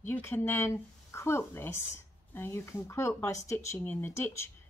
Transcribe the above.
You can then quilt this. You can quilt by stitching in the ditch.